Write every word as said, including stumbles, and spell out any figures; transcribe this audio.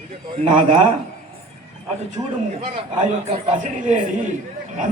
నాదా, అటు చూడుము, ఆ యొక్క పసిడి లేడి.